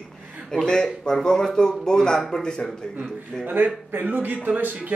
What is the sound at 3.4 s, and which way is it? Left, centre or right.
A man's voice, right.